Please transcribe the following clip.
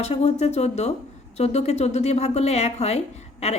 লসাগু হচ্ছে 14, 14কে 14 দিয়ে ভাগ করলে 1 হয়, আর